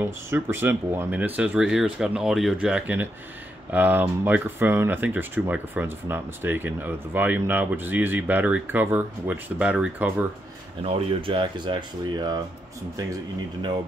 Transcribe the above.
Super simple. I mean, it says right here it's got an audio jack in it. Microphone, I think there's two microphones if I'm not mistaken. The volume knob, which is easy, battery cover, which the battery cover and audio jack is actually some things that you need to know.